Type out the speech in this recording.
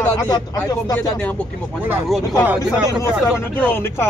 I come the other day and buck him up and run. Because Mr. Dean most time on the ground, because.